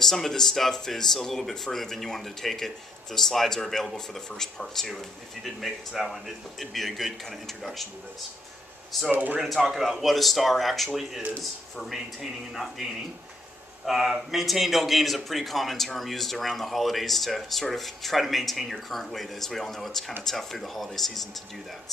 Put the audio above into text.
Some of this stuff is a little bit further than you wanted to take it. The slides are available for the first part too, and if you didn't make it to that one, it'd be a good kind of introduction to this. So we're going to talk about what a STAR actually is for maintaining and not gaining. Maintain, don't gain is a pretty common term used around the holidays to sort of try to maintain your current weight. As we all know, it's kind of tough through the holiday season to do that.